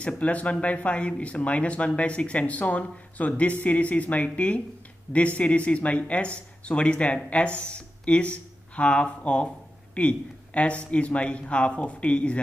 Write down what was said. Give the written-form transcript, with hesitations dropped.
It's a plus 1 by 5, it's a minus 1 by 6 and so on. So this series is my T, this series is my S. So what is that? S is half of T. S is my half of T. Is